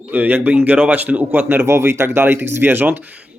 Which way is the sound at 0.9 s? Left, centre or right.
Right.